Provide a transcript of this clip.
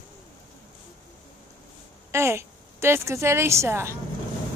Ei, teetkö te lisää?